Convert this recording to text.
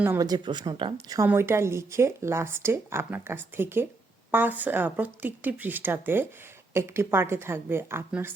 নম্বর যে প্রশ্নটা, সময়টা লিখে লাস্টে আপনার কাছ থেকে প্রত্যেকটি পৃষ্ঠাতে একটি পার্টে থাকবে আপনার।